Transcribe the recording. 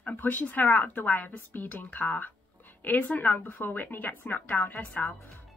and pushes her out of the way of a speeding car. It isn't long before Whitney gets knocked down herself.